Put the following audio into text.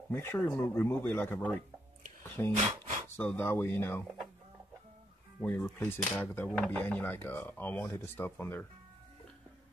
Make sure you remove it like a very clean, so that way, you know, when you replace it back, there won't be any like unwanted stuff on there.